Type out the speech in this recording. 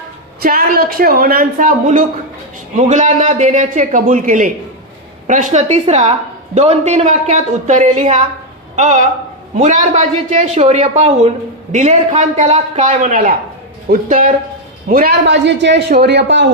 4 लक्ष होनांचा मुलूख मुघलांना देण्याचे कबूल केले. प्रश्न तिसरा, 2-3 वाक्यात उत्तरे लिहा. अ, मुरारबाजीचे शौर्य पाहून दिलेर खान त्याला काय म्हणाला? उत्तर, मुरारबाजीचे शौर्य पाहून.